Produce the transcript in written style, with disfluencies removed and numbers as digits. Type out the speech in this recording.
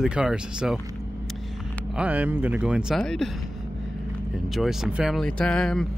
The cars. So I'm gonna go inside, enjoy some family time.